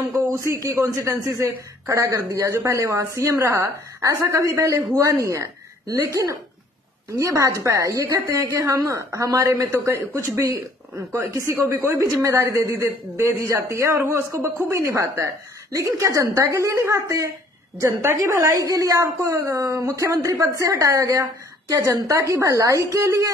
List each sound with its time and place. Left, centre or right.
0.6 s a woman's voice: right